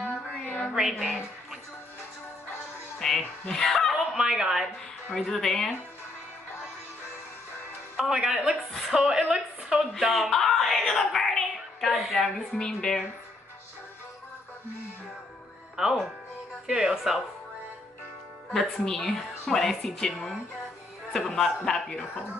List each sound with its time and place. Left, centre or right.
0.1 s a sound: left
3.0 s speech: centre
4.2 s speech: centre
5.1 s a woman's voice: centre
8.1 s speech: centre
9.9 s a sound: centre
12.5 s a woman's voice: centre
15.7 s speech: centre
18.9 s a woman's voice: centre